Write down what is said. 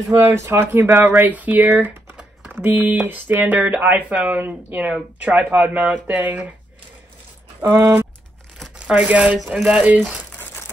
Is what I was talking about right here, the standard iPhone, you know, tripod mount thing. Alright guys, and that is